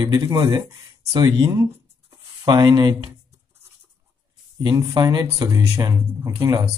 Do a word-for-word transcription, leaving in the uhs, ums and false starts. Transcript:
இப்படி இருக்கும்போது so infinite infinite solution, ஓகேங்களா?